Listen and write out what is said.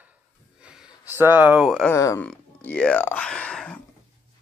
So, yeah.